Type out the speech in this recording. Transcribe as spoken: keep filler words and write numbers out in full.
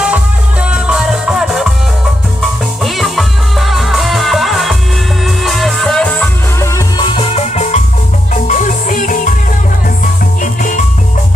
Dengarkan ini lagu paling seksi. Musik masa kini.